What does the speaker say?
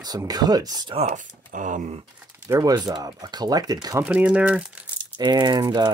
Some good stuff. There was a collected company in there, and